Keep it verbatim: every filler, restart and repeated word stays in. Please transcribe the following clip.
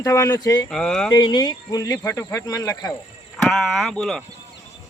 થવાનો છે. હા. તેની કુંડલી ફટોફટ મને લખાવો. હા હા બોલો.